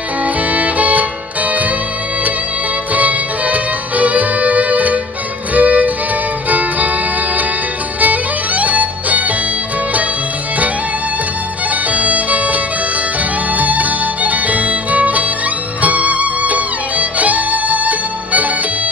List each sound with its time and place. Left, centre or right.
0.2 s music: right
2.9 s music: right
8.0 s music: right
11.9 s bagpipes: right
13.6 s music: right